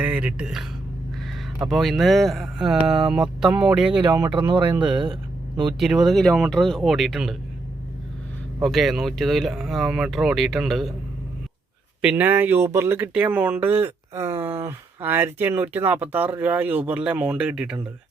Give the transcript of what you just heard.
ഇരുട്ട്. അപ്പോൾ ഇന്ന് മൊത്തം ഓടിയ കിലോമീറ്റർ എന്ന് പറയുന്നത് 120 കിലോമീറ്റർ ഓടിയിട്ടുണ്ട്. ഓക്കെ, 120 കിലോമീറ്റർ ഓടിയിട്ടുണ്ട്. പിന്നെ യൂബറിൽ കിട്ടിയ എമൗണ്ട് 1846 രൂപ യൂബറിലെ എമൗണ്ട് കിട്ടിയിട്ടുണ്ട്.